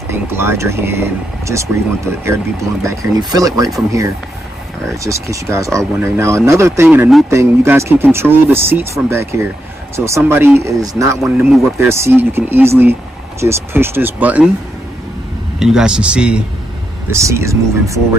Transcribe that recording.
And glide your hand just where you want the air to be blowing back here, and you feel it right from here. All right, just in case you guys are wondering. Now, another thing and a new thing, you guys can control the seats from back here. So if somebody is not wanting to move up their seat, you can easily just push this button and you guys can see the seat is moving forward.